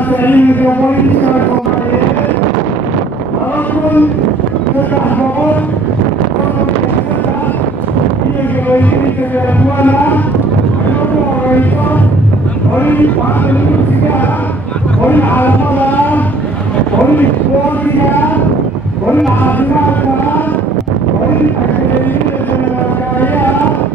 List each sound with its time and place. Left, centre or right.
0.2 s speech: left
9.8 s speech: left
12.7 s speech: left
15.0 s vehicle: left